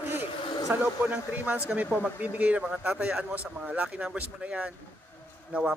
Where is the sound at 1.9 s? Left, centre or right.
Left.